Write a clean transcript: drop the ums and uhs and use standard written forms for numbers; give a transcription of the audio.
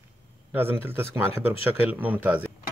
لازم تلتصق مع الحبر بشكل ممتاز.